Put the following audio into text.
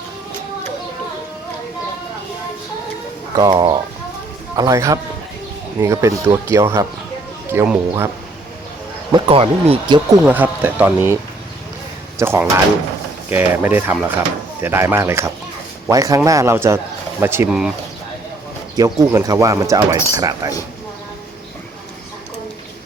ก็ อร่อยครับ นี่ก็เป็นตัวเกี๊ยวครับ เกี๊ยวหมูครับ เมื่อก่อนไม่มีเกี๊ยวกุ้งนะครับ แต่ตอนนี้ เจ้าของร้านแกไม่ได้ทำแล้วครับเสียดายมากเลยครับ ไว้ครั้งหน้าเราจะมาชิม เกี๊ยวกุ้งกันครับว่ามันจะอร่อยขนาดไหน